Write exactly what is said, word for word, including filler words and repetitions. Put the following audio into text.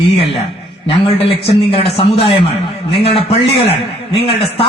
ലീഗല്ല. ഞങ്ങളുടെ ലക്ഷ്യം നിങ്ങളുടെ സമുദായമാണ്, നിങ്ങളുടെ പള്ളികളാണ്, നിങ്ങളുടെ.